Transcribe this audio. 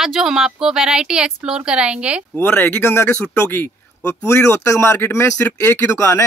आज जो हम आपको वैरायटी एक्सप्लोर कराएंगे वो रहेगी गंगा के सूटों की, और पूरी रोहतक मार्केट में सिर्फ एक ही दुकान है।